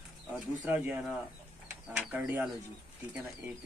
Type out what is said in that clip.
और दूसरा जो है ना कार्डियोलॉजी, ठीक है ना, एक।